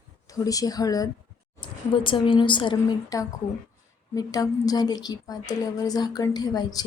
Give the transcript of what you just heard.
थोडीशी हळद व चवीनुसार मीठ टाकू. मीठ टाकून झाले की पातेल्यावर झाकण ठेवायचे.